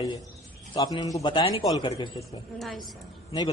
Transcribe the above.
तो आपने उनको बताया नहीं कॉल करके फिर से? नहीं सर। नहीं।